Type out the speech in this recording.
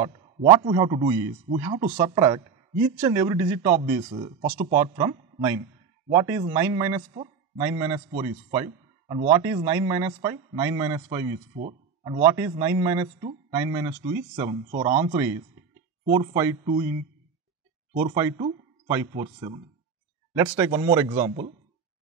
What we have to do is, we have to subtract each and every digit of this first part from 9. What is 9 minus 4? 9 minus 4 is 5. And what is 9 minus 5? 9 minus 5 is 4. And what is 9 minus 2? 9 minus 2 is 7. So our answer is 452 in 452 547. Let's take one more example.